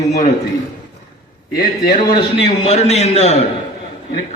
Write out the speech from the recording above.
ઉંમર હતી. એ 13 વર્ષની ઉંમરની અંદર એને.